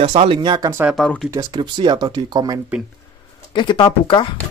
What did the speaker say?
Biasa linknya akan saya taruh di deskripsi atau di komen pin. Oke, kita buka.